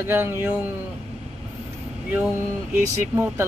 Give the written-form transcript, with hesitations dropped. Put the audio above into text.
Talagang yung isip mo.